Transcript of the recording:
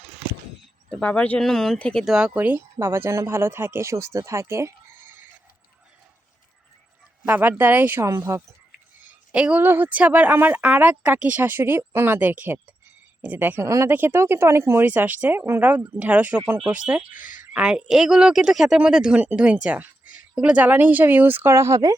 তো বাবার জন্য মন থেকে দোয়া করি, বাবা যেন ভালো থাকে, সুস্থ থাকে। বাবার দ্বারাই সম্ভব। এগুলো হচ্ছে আবার আমার আর এক কাকি শাশুড়ি, ওনাদের ক্ষেত। এই যে দেখেন, ওনাদের ক্ষেতেও কিন্তু অনেক মরিচ আসছে, ওনারাও ঢেঁড়স রোপণ করছে। আর এগুলো কিন্তু ক্ষেতের মধ্যে ধইঞ্চা, এগুলো জ্বালানি হিসাবে ইউজ করা হবে।